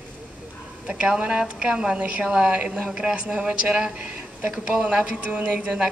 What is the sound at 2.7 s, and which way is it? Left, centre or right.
Speech, centre.